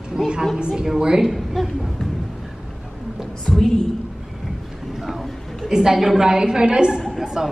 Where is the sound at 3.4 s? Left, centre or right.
Centre.